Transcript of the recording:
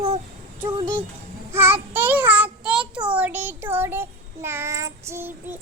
চুড়ি হাতে হাতে থোড়ে থোড়ে নাচিবি।